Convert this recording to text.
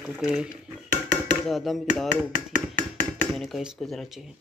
क्योंकि ज़्यादा मिकदार हो गई थी, तो मैंने कहा इसको ज़रा चेंज।